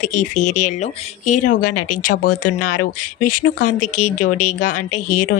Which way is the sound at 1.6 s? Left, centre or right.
Left.